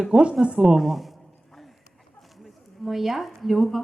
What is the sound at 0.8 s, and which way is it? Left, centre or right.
Speech, centre.